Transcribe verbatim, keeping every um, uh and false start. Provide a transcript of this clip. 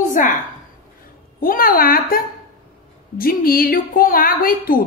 Usar uma lata de milho com água e tudo.